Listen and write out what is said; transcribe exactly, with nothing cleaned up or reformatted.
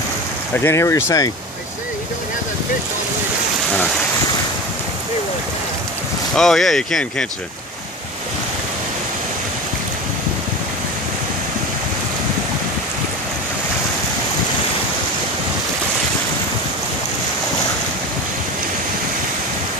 I can't hear what you're saying. I say he don't have that fish all the way down. Uh. See where it's at. Oh, yeah, you can, can't you?